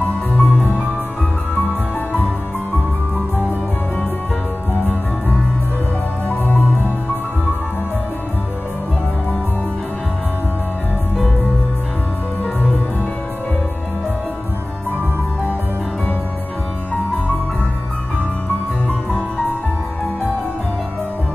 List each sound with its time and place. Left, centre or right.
0.0 s music: left
3.2 s music: right
6.2 s music: left